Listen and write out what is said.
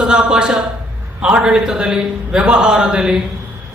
ಪಾಷ ಆಡಳಿತದಲ್ಲಿ, ವ್ಯವಹಾರದಲ್ಲಿ.